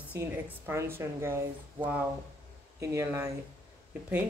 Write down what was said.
Seeing expansion, guys. Wow. In your life. You're paying.